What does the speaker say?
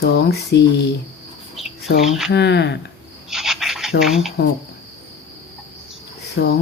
24 25 26 2